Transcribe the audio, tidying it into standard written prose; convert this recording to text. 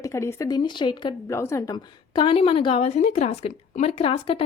Cut చేస్తే దీన్ని straight cut blouse అంటాం. కానీ మనకు కావాల్సింది క్రాస్ కట్. మరి క్రాస్ కట్.